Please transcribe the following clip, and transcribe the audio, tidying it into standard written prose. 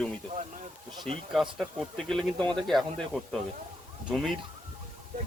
জমিতে। তো সেই কাজটা করতে গেলে কিন্তু আমাদেরকে এখন থেকে করতে হবে। জমির।